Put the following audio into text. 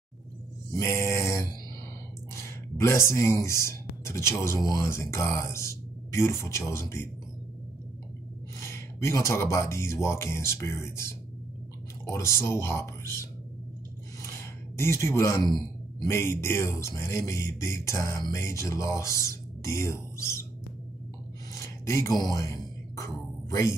Man, blessings to the chosen ones and God's beautiful chosen people. We're going to talk about these walk-in spirits or the soul hoppers. These people done made deals, man. They made big time, major loss deals. They going crazy.